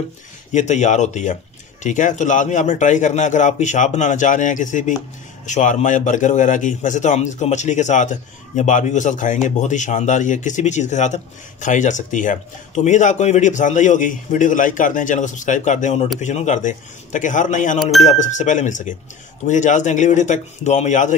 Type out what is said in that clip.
ये तैयार होती है। ठीक है, तो लाजमी आपने ट्राई करना है अगर आपकी शॉप बनाना चाह रहे हैं किसी भी शवारमा या बर्गर वगैरह की। वैसे तो हम इसको मछली के साथ या बारबेक्यू के साथ खाएंगे, बहुत ही शानदार, ये किसी भी चीज़ के साथ खाई जा सकती है। तो उम्मीद आपको ये वीडियो पसंद आई होगी। वीडियो को लाइक कर दें, चैनल को सब्सक्राइब कर दें और नोटिफिकेशन ऑन कर दें ताकि हर नई आने वाली वीडियो आपको सबसे पहले मिल सके। तो मुझे इजाज़त दें अगली वीडियो तक, दुआ में याद रखें।